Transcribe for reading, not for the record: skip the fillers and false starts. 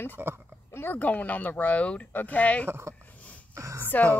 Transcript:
And we're going on the road, okay? So.